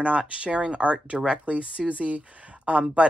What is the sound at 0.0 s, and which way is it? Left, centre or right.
Speech, right.